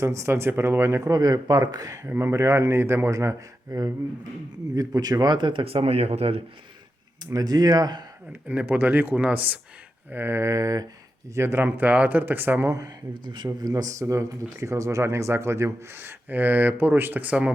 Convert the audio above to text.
Станція переливання крові, парк меморіальний, де можна відпочивати. Так само є готель "Надія". Неподалік у нас є драмтеатр, так само, що відноситься до таких розважальних закладів. Поруч так само.